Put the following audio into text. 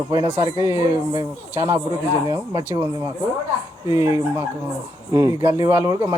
పోయినసరికి మేము చాలా అభివృద్ధి చెందాము, మంచిగా ఉంది మాకు. ఈ గల్లీ వాళ్ళు కూడా.